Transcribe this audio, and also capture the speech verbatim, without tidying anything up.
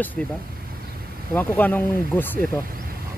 Di ba? Ewan ko kung anong goose ito.